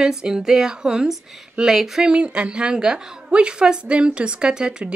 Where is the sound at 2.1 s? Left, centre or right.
Right.